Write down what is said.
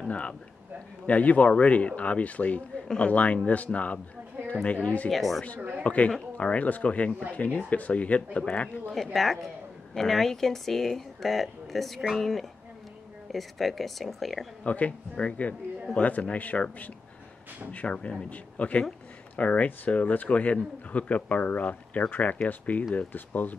Knob. Now you've already obviously aligned this knob to make it easy for us. Okay, all right, let's go ahead and continue. So you hit the back. Hit back, and now you can see that the screen is focused and clear. Okay, very good. Well, that's a nice sharp image. Okay, all right, so let's go ahead and hook up our AirTrac SP, the disposable.